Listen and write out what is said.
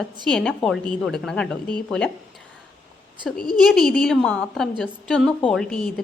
കുറച്ച് തന്നെ ഫോൾഡ് ചെയ്ത് കൊടുക്കണം കണ്ടോ. ഇതേപോലെ ചെറിയ രീതിയിൽ മാത്രം ജസ്റ്റ് ഒന്ന് ഫോൾഡ് ചെയ്തിട്ട്.